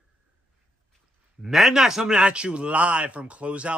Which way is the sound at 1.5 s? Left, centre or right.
Centre.